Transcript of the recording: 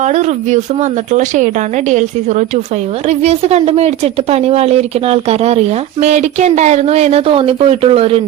റിവ്യൂസും വന്നിട്ടുള്ള ഷെയ്ഡാണ് DLC 025. Reviews കണ്ട് മേടിച്ചിട്ട് പണി വാളിയിരിക്കുന്ന ആൾക്കാരെ അറിയാം, മേടിക്കണ്ടായിരുന്നു എന്ന് തോന്നിപ്പോയിട്ടുള്ളവരുണ്ട്.